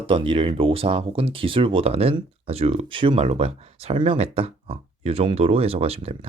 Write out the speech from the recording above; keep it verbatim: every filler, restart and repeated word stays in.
어떤 일을 묘사 혹은 기술보다는 아주 쉬운 말로 뭐야? 설명했다. 어, 이 정도로 해석하시면 됩니다.